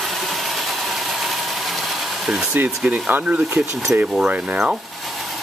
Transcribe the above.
You can see it's getting under the kitchen table right now.